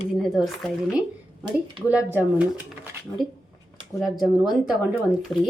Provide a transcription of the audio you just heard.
ಇದನ್ನೇ ತೋರಿಸ್ತಾ ಇದ್ದೀನಿ ನೋಡಿ. ಗುಲಾಬ್ ಜಾಮೂನು ನೋಡಿ, ಗುಲಾಬ್ ಜಾಮೂನು ಒಂದು ತೊಗೊಂಡ್ರೆ ಒಂದು ಫ್ರೀ.